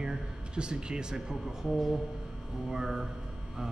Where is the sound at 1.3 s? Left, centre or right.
Centre.